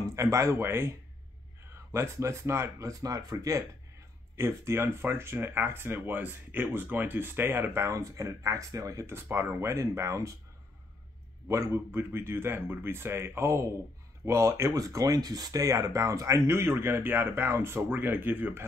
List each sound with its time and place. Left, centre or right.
0.0 s speech: right
2.0 s speech: right
4.4 s speech: right
11.4 s speech: right